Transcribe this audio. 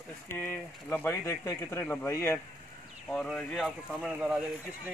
इसकी लंबाई देखते हैं कितनी लंबाई है, और ये आपको सामने नज़र आ जाएगा कितनी।